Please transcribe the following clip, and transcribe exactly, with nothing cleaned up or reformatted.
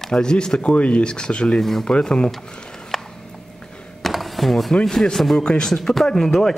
А здесь такое есть, к сожалению. Поэтому вот. Ну, интересно было, конечно, испытать, но давайте.